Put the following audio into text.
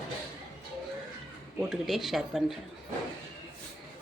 போட்டுக்கிட்டே ஷேர் பண்ணுறேன்.